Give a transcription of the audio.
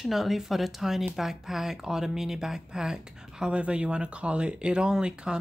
Fortunately for the tiny backpack or the mini backpack, however you want to call it, it only comes